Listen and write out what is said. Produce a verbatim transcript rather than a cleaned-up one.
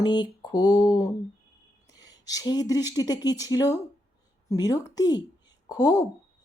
অনেকক্ষণ। সেই দৃষ্টিতে কি ছিল? বিরক্তি, ক্ষোভ?